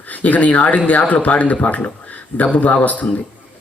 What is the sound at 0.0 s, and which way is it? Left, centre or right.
Speech, left.